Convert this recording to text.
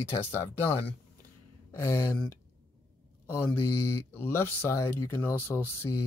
Tests I've done. And on the left side, you can also see